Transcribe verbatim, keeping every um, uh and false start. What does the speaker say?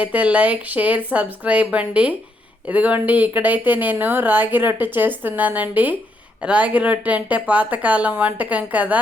అయితే like, share, subscribe అండి. ఇదిగోండి, ఇక్కడైతే నేను రాగి రొట్టె చేస్తున్నానండి. రాగి రొట్టె అంటే పాతకాలం వంటకం కదా.